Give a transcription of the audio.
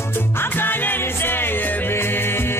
Anka yɛ ne sɛ yɛbe.